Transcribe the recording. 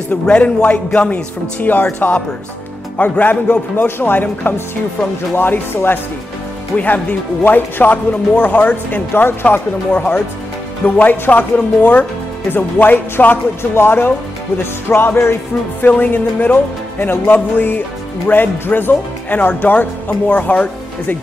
The red and white gummies from TR Toppers. Our grab-and-go promotional item comes to you from Gelati Celesti. We have the white chocolate Amore hearts and dark chocolate Amore hearts. The white chocolate Amore is a white chocolate gelato with a strawberry fruit filling in the middle and a lovely red drizzle. And our dark Amore heart is a